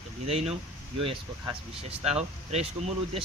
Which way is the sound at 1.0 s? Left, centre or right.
Centre.